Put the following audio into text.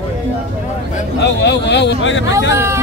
Agua, agua, agua.